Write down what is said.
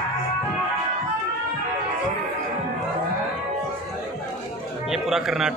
ये पूरा कर्नाटक।